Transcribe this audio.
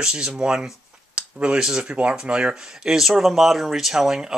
Season 1 releases, if people aren't familiar, is sort of a modern retelling